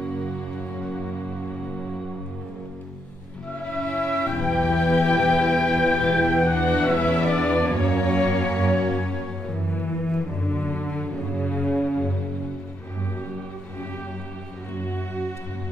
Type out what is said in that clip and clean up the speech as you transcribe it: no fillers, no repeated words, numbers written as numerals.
(no speech)